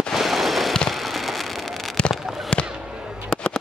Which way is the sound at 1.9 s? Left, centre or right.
Left.